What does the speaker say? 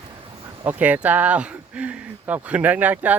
โอเคเจ้า ขอบคุณนักๆ เจ้า